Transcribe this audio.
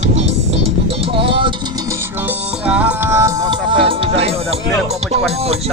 Pode chorar. Nossos apoiadores aí, ó, da primeira Copa de Quarentões.